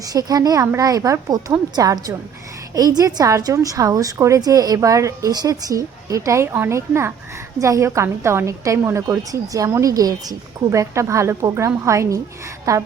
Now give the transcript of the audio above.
সেখানে আমরা এবার প্রথম চারজন। এই যে চারজন সাহস করে যে এবার এসেছি, এটাই অনেক না? যাই হোক, আমি তো অনেকটাই মনে করছি, যেমনই গেয়েছি, খুব একটা ভালো প্রোগ্রাম হয়নি। তার।